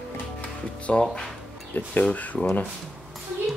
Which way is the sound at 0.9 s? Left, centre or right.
Left.